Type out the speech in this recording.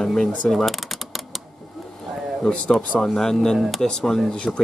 Means anyway. Little stop sign there, and then this one is your.